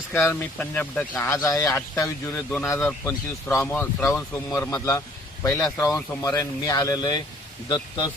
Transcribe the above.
नमस्कार, मी पंजाब डख. आज आहे 28 जुलै 2025, श्रावण सोमवारमधला पहिला श्रावण सोमवार आहे आणि मी आलेलो आहे दत्त.